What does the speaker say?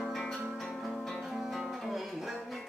Let me